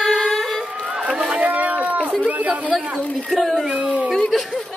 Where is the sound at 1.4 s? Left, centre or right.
Right.